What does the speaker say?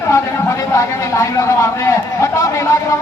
راجے نے فتح بنا کے وی لائیو لگواؤندے آ۔ وڈا میلہ کراؤندے۔